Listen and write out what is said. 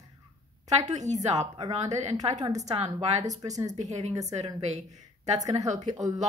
Try to ease up around it and try to understand why this person is behaving a certain way. That's going to help you a lot.